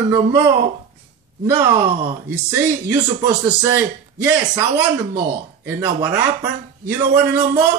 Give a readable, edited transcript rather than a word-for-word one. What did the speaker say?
No more? No, you see, you're supposed to say, yes, I want more. And now what happened? You don't want no more?